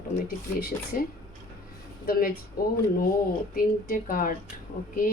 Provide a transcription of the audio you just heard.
Automatically এসেছে। ও no, তিনটে card. ওকে।